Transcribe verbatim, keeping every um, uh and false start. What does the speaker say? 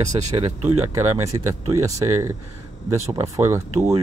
Ese share es tuyo, aquella mesita es tuya, ese de superfuego es tuyo.